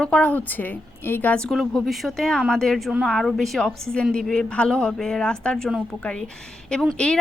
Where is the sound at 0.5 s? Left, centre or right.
Left.